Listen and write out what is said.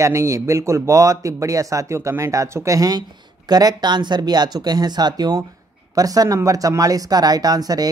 नहीं है। बिल्कुल बहुत ही बढ़िया साथियों, कमेंट आ चुके हैं, करेक्ट आंसर भी आ चुके हैं साथियों। प्रश्न नंबर 44 का राइट आंसर।